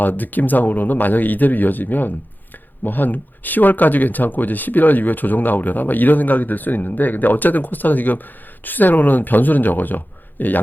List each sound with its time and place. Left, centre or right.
0.0 s speech: left